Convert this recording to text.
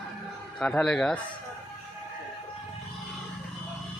কাঁঠালের গাছ।